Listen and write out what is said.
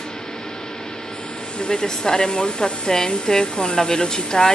Dovete stare molto attente con la velocità.